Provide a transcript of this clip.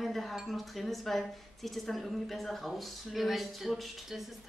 Wenn der Haken noch drin ist, weil sich das dann irgendwie besser rauslöst, rutscht. Das ist.